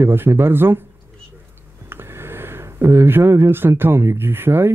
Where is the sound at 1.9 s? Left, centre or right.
Right.